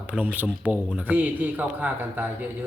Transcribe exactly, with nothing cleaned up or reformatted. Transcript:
พนมสมโปนะครับ ที่ที่เขาฆ่ากันตายเยอะๆ